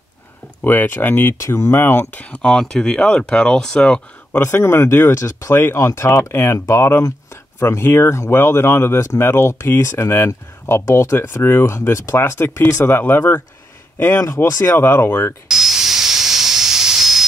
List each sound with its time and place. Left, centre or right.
0.7 s speech: left
1.4 s speech: left
2.4 s speech: centre
4.4 s a man's voice: left
14.2 s speech: left
15.5 s steam: centre